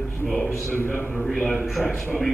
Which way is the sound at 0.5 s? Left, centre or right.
Left.